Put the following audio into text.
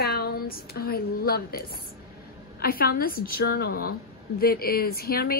Found, oh, I love this. I found this journal that is handmade.